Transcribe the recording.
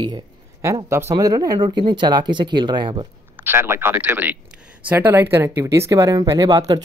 है ना। तो आप समझ रहे हो ना एंड्रॉइड कितनी चालाकी से खेल रहा है यहाँ पर। Satellite connectivity. Satellite connectivity, इसके बारे में पहले बात कर।